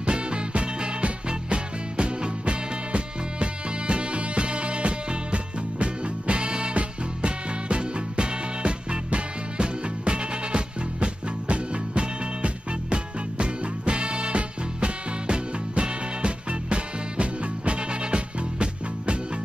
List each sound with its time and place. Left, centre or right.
0.0 s music: right